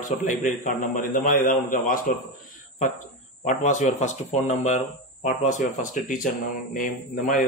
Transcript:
Library card number, இந்த மாதிரி ஏதாவது உங்களுக்கு what was your first phone number, what was your first teacher name, இந்த மாதிரி.